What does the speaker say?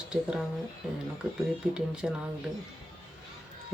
இருக்கிறாங்க. எனக்கு BP tension ஆகுது.